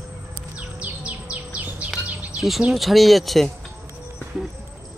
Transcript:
কি সুন্দর ছাড়িয়ে যাচ্ছে।